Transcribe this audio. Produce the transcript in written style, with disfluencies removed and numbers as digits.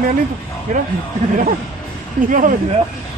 Mira, mira, mira, mira.